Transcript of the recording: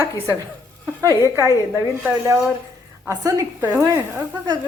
की सगळं हे काय आहे, नवीन तवल्यावर असं निघतंय होय. अगं.